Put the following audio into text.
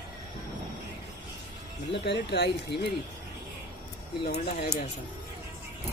मतलब पहले ट्रायल थी मेरी कि लौंडा है कैसा।